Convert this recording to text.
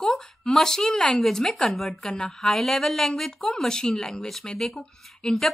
को machine language में convert करना, high level language को मशीन लैंग्वेज में। देखो।